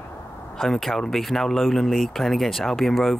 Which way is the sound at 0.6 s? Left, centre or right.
Centre.